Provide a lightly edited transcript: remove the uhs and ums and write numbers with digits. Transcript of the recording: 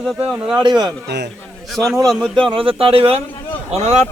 যাতে অনরা আঁডিবান। হ্যাঁ। ছনহোলার মধ্যে অনরা যে আঁডিবান, অনরা।